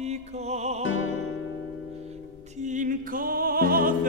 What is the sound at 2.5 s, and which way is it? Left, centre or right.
Music, right.